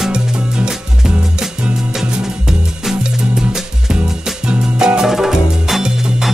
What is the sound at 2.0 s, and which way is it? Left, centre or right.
Music, centre.